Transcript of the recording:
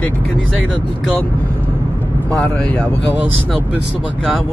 Kijk, ik kan niet zeggen dat het niet kan. Maar ja, we gaan wel snel pissen op elkaar.